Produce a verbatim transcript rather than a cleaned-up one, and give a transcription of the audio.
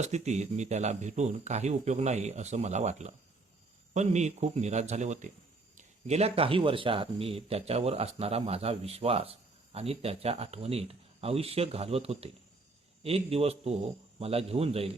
परिस्थितीत मी त्याला भेटून काही उपयोग नाही असं मला वाटलं, पण मी खूप निराश झाले होते. गेल्या काही वर्षात मी त्याच्यावर असणारा माझा विश्वास आणि त्याच्या आठवणीत आयुष्य घालवत होते. एक दिवस तो मला घेऊन जाईल.